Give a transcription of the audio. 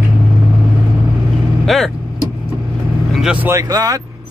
There. And just like that,